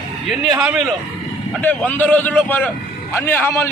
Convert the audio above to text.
ఎన్ని హామీలు అంటే 100 రోజుల్లో అన్ని హామీలు.